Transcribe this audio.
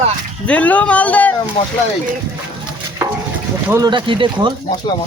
জিল্লু মাল দে। মশলা এই। খোল, ওটা কি দে খোল। মশলা।